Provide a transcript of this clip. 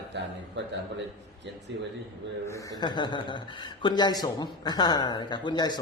อาจารย์นี่พระอาจารย์บ่ได้เขียนชื่อไว้ดิ คุณยายสม นะครับ คุณยายส